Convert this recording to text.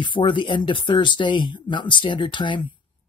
Before the end of Thursday, Mountain Standard Time.